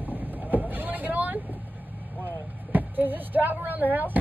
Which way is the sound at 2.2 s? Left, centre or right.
Right.